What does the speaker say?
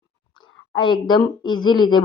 આ એકદમ ઇઝી રીતે.